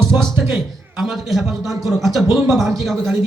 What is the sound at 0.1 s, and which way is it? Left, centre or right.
Speech, right.